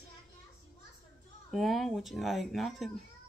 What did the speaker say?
Wrong with you? Like, not to.